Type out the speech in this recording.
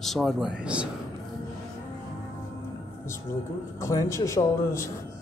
Sideways. It's really good. Clench your shoulders.